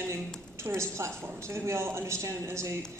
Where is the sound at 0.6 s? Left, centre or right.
Right.